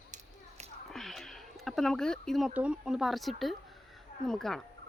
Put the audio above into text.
അപ്പം നമുക്ക് ഇത് മൊത്തവും ഒന്ന് പറിച്ചിട്ട് നമുക്ക് കാണാം.